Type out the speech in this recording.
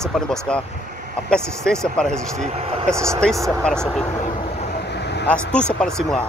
Para emboscar, a persistência para resistir, a persistência para sobreviver, a astúcia para simular.